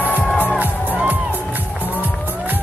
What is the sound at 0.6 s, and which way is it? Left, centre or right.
Music, right.